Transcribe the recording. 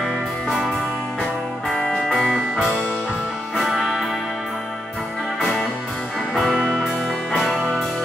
(no speech)